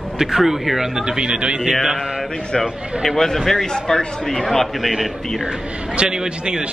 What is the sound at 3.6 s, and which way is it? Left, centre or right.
Speech, centre.